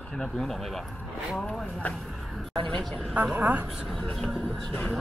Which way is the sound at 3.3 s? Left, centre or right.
Right.